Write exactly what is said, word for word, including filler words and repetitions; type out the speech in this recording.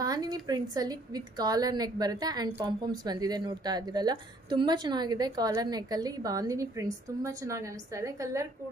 Bandhani ಪ್ರಿಂಟ್ಸಲ್ಲಿ with collar neck ಬರುತ್ತೆ and ಪಾಂಪಮ್ಸ್ ಬಂದಿದೆ. ನೋಡ್ತಾ ಇದ್ದೀರಲ್ಲ, ತುಂಬ ಚೆನ್ನಾಗಿದೆ. ಕಾಲರ್ ನೆಕ್ಕಲ್ಲಿ ಬಾಂದಿನಿ ಪ್ರಿಂಟ್ಸ್ ತುಂಬ ಚೆನ್ನಾಗಿ ಅನಿಸ್ತಾ ಇದೆ. ಕಲರ್ ಕೂಡ.